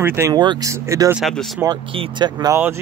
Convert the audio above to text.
Everything works. It does have the SmartKey technology.